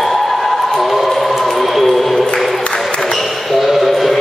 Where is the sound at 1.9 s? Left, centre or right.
Centre.